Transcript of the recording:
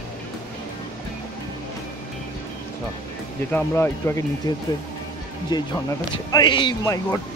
আচ্ছা, যেটা আমরা একটু আগে নিচেতে যে ঝর্ণাটা ছিল, এই মাই গড।